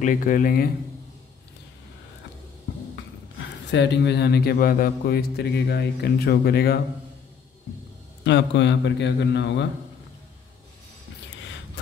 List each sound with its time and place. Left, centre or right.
0.0 s a man's voice: left
3.3 s a man's voice: left
8.2 s a man's voice: left